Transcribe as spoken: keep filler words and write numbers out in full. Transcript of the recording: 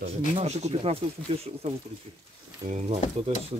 Artykuł piętnasty ustęp pierwszy ustawy o policji. No, to też.